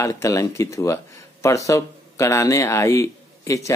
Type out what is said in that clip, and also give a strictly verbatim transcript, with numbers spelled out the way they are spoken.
कलंकित हुआ। प्रसव कराने आई एच।